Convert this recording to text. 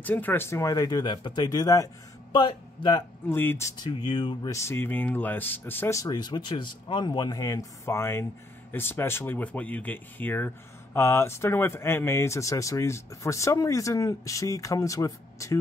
It's interesting why they do that, but they do that. But that leads to you receiving less accessories, which is on one hand fine, especially with what you get here. Starting with Aunt May's accessories, for some reason she comes with two